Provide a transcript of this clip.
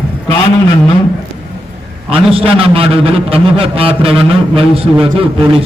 ಕಾನೂನನ್ನು ಅನುಷ್ಠಾನ ಮಾಡುವುದರಲ್ಲಿ ಪ್ರಮುಖ ಪಾತ್ರವನ್ನು ವಹಿಸುವುದು ಪೊಲೀಸ್.